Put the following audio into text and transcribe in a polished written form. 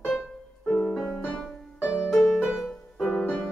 (no speech)